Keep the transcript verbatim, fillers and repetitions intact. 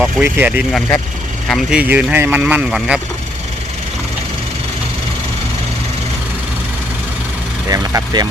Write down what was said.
คุยเขี่ยดินก่อนครับทำที่ยืนให้มั่นๆก่อนครับ เตรียมแล้วครับเตรียม